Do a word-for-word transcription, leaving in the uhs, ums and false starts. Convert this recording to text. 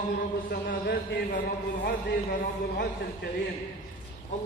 Rabbus semavati ve Rabbul ardi ve Rabbul arşil kerim.